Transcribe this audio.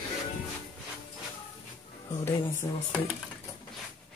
Oh, they done fell asleep.